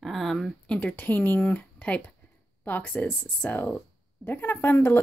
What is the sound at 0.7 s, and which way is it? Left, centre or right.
Speech, centre.